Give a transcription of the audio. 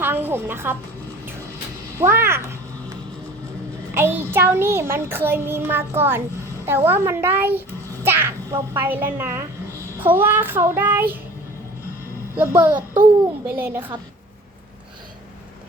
ฟังผมนะครับ ว่า ไอ้เจ้านี่มันเคยมีมาก่อน แต่ว่ามันได้จากเราไปแล้วนะ เพราะว่าเขาได้ ระเบิดตู้มไปเลยนะครับ